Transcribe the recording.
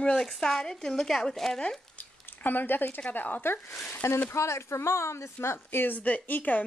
Real excited to look at with Evan. I'm going to definitely check out that author. And then the product for Mom this month is the Eco.